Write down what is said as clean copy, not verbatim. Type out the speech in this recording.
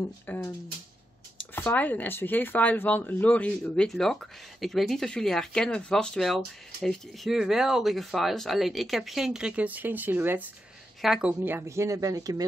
File, een SVG-file van Lori Whitlock. Ik weet niet of jullie haar kennen, vast wel. Heeft geweldige files. Alleen ik heb geen Cricut, geen Silhouette. Ga ik ook niet aan beginnen, ben ik inmiddels.